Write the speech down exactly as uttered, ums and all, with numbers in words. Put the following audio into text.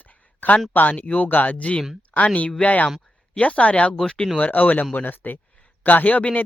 खानपान, योगा, जिम आणि व्यायाम या साऱ्या गोष्टींवर अवलंबून असते. काही अभिनेते.